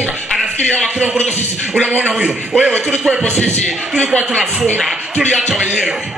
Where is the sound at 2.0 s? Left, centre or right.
Right.